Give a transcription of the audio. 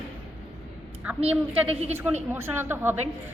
আপনি এই মুভিটা দেখে কিছুক্ষণ ইমোশনাল তো হবেন।